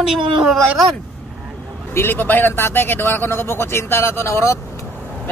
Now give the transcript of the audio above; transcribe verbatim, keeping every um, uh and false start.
Hindi mo mababayaran. Dili pa bayaran tatay kay duha ko nagabukot sinta na to na urot.